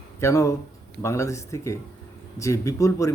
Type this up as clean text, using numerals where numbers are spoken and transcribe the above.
কেন বাংলাদেশ থেকে যে বিপুল পরিমাণ।